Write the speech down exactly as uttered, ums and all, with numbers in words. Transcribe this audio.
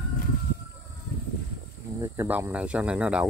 Cái bông này sau này nó đậu.